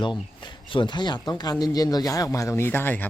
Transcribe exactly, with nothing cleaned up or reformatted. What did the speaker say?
ร่ม ส่วนถ้าอยากต้องการเย็นๆเราย้ายออกมาตรงนี้ได้ครับ